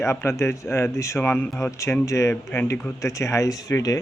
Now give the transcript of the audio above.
আপনাদের দৃশ্যমান হচ্ছেন যে ফ্যানটি ঘুরতেছে হাই স্পিডে।